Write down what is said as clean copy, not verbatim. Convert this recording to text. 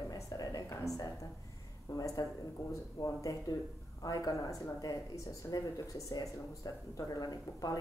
Mestareiden kanssa. Että mun mielestä kun on tehty aikanaan silloin isoissa levytyksissä ja silloin kun sitä todella niin kuin paljon.